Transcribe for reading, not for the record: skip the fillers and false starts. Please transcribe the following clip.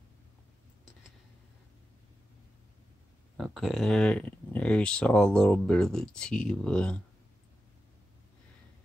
Okay, there you saw a little bit of the Teva.